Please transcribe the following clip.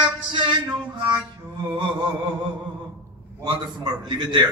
Mountain, Ohio. Wonderful, leave it there.